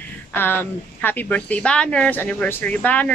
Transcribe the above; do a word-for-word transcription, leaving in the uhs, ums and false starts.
Um, happy birthday banners, anniversary banners.